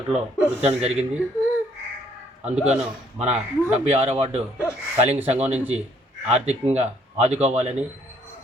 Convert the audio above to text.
మృతి చెందడం జరిగింది. అందుకను మన 76వ వార్డు కళింగ సంఘం నుంచి ఆర్థికంగా ఆదుకోవాలని.